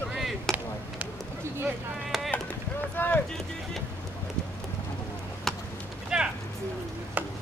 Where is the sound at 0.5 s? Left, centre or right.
Centre.